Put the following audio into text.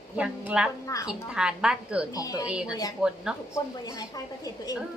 ยังรักถิ่นฐานบ้านเกิดของตัวเองอะทุกคนเนาะ ທຸກຄົນບໍ່ຢາກໃຫ້ໃຜປະເທດຕົວເອງ